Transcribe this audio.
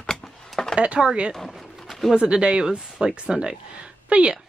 at Target. It wasn't today, it was like Sunday. But yeah.